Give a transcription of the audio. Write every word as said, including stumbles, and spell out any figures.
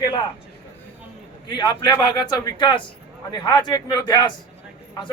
केला की आपल्या भागाचा विकास आणि हाच एकमेव ध्यास. असं.